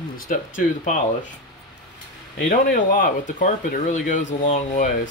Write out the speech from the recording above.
Step two, the polish. And you don't need a lot with the carpet, it really goes a long way.